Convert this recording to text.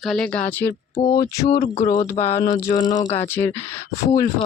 গাছের প্রচুর গ্রোথ বাড়ানোর জন্য, গাছের ফুল।